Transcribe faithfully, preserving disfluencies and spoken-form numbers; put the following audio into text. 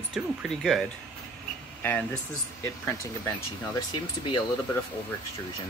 It's doing pretty good. And this is it printing a benchy. Now there seems to be a little bit of over extrusion.